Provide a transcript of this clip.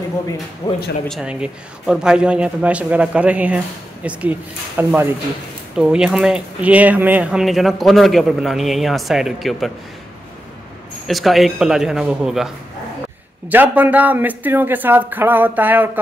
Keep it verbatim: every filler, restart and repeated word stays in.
वो भी वो इंशाल्लाह बिछाएंगे। और भाई जो है यहाँ पे मैश वगैरह कर रहे हैं इसकी अलमारी की। तो ये हमें ये हमें हमने जो है ना कॉर्नर के ऊपर बनानी है, यहाँ साइड के ऊपर इसका एक पल्ला जो है ना वो होगा। जब बंदा मिस्त्रियों के साथ खड़ा होता है और।